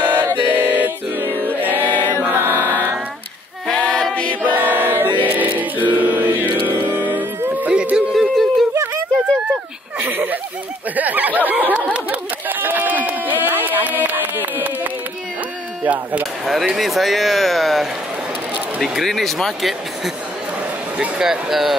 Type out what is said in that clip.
Birthday to Emma. Happy birthday to you. Ya, kalau hari ini saya di Greenwich Market dekat.